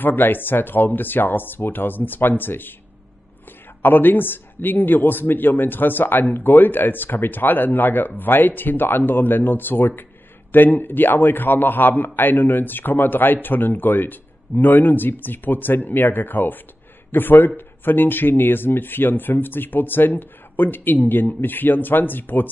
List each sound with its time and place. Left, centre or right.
0.0 s speech: left
3.8 s speech: left